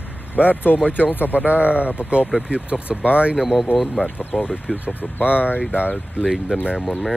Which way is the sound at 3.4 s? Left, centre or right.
Centre.